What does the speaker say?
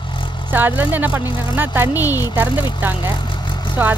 So அதுலேருந்து என்ன பண்ணிருக்காங்கன்னா தண்ணி திறந்து விட்டாங்க. ஸோ.